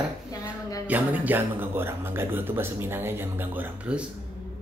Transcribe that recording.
Jangan mengganggu. Yang penting jangan mengganggu orang. Mangga dua tuh bahasa Minangnya jangan mengganggu orang. Terus?